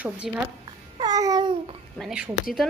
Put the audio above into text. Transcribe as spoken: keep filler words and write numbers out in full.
সবজি ভাত, মানে সবজি তো।